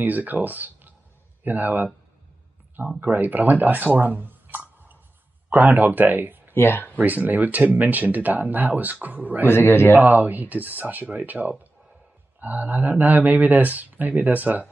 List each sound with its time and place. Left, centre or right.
0.0 s speech: right
3.0 s speech: right
6.5 s speech: left
7.0 s speech: right
9.5 s a man's voice: left
9.9 s speech: right